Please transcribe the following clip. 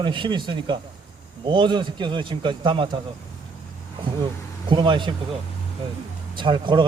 힘이 있으니까 모든 새끼소 지금까지 다 맡아서 구루마에 싣고서 잘 걸어가.